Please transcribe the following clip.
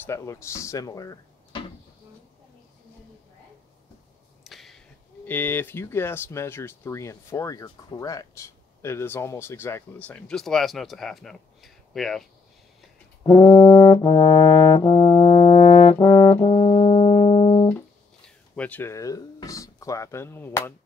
That looks similar. If you guessed measures 3 and 4, you're correct. It is almost exactly the same. Just the last note's a half note. We have, which is clapping 1.